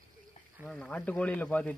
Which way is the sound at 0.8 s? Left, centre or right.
Left.